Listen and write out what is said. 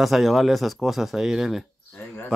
Vas a llevarle esas cosas ahí, Irene. Gracias.